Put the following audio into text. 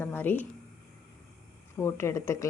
இந்த மாதிரி போட்டு எடுத்துக்கலாம்.